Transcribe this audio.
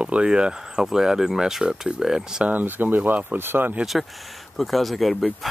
Hopefully I didn't mess her up too bad. Sun, it's going to be a while before the sun hits her because I got a big